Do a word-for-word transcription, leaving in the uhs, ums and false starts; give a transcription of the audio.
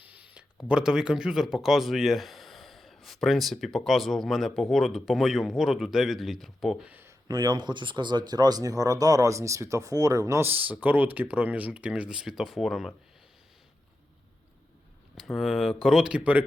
Бортовий комп'ютер показує, в принципі, показував в мене по городу, по моєму городу дев'ять літрів. По, ну, я вам хочу сказати, різні города, різні світофори. У нас короткі проміжутки між світофорами. Е, Короткі перек...